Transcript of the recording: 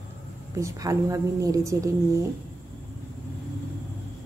বেশ ভালোভাবে নেড়ে চেড়ে নিয়ে।